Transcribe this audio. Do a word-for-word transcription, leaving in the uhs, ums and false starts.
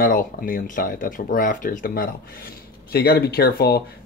Metal on the inside. That's what we're after, is the metal. So you gotta be careful.